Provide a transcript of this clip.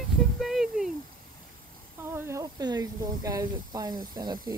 It's amazing. I was hoping these little guys would find the centipede.